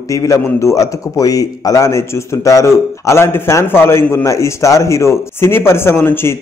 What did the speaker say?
టీవీల ముందు అతుక్కుపోయి అలానే చూస్తుంటారు. అలాంటి ఫ్యాన్ ఫాలోయింగ్ ఉన్న ఈ స్టార్ హీరో సినీ పరిశ్రమ నుంచి